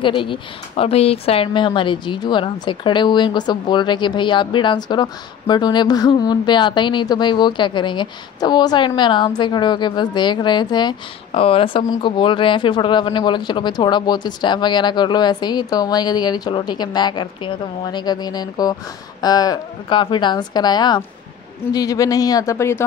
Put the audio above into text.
करेगी। और भाई एक साइड में हमारे जीजू आराम से खड़े हुए, इनको सब बोल रहे कि भाई आप भी डांस करो, बट उन्हें उन पे आता ही नहीं, तो भाई वो क्या करेंगे। तो वो साइड में आराम से खड़े होकर बस देख रहे थे और सब उनको बोल रहे हैं। फिर फोटोग्राफर ने बोला कि चलो भाई थोड़ा बहुत स्टेप वगैरह कर लो ऐसे ही। तो मोनिका दी कह रही चलो ठीक है मैं करती हूँ। तो मोनिका दी ने इनको काफ़ी डांस कराया। जीजू पे नहीं आता पर ये तो।